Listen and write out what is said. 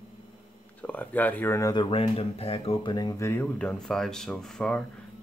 So I've got here another random pack opening video. We've done 5 so far.